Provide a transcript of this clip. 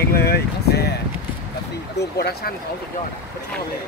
งเลยแน่ ดู production เขาสุดยอดอะชอบเลย